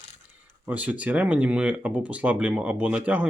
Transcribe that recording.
Ось оці ремені ми або послаблюємо, або натягуємо.